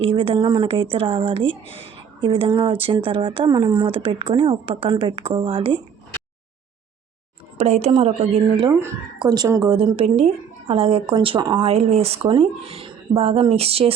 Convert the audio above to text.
ఈ విధంగా మనకైతే రావాలి. ఈ విధంగా వచ్చిన తర్వాత మనం మూత పెట్టుకొని ఒక పక్కన పెట్టుకోవాలి. ఇప్పుడైతే మరొక గిన్నెలో కొంచెం గోధుమ పిండి అలాగే కొంచెం ఆయిల్ వేసుకొని బాగా మిక్స్.